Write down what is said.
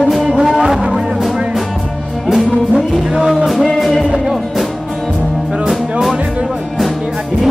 Y cumplido. Pero quedó bonito igual. Aquí.